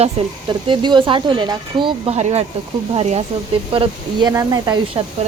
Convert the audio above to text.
असेल तर ते दिवस आठवले ना, खूप भारी वाटतं, खूप भारी. असं ते परत येणार नाहीत आयुष्यात परत.